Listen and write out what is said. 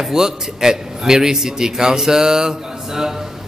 Worked at Miri City Council.